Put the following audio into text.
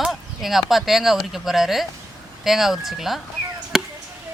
எங்கள் அப்பா தேங்காய் உரிக்க போகிறாரு. தேங்காய் உரிச்சிக்கலாம்.